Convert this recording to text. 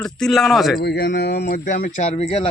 তিল লাগানো আছে? বিঘার মধ্যে আমি 4 বিঘা।